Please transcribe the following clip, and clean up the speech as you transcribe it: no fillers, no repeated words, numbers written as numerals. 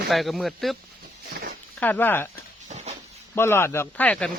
ไปก็มืดตึ๊บ คาดว่า บ่รอดดอกไทยกัน